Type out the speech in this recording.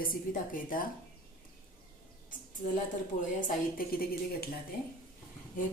Recipe दाखयता. चला तर पळोवया साहित्य कितें कितें घेतलां तें. हे.